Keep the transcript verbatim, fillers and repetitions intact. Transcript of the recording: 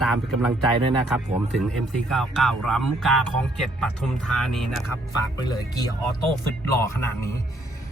ตามเป็นกำลังใจด้วยนะครับผมถึง เอ็ม ซี เก้าสิบเก้า ลำลูกกาคลองเจ็ดปทุมธานีนะครับ ฝากไปเลยเกียร์ออโต้สุดหล่อขนาดนี้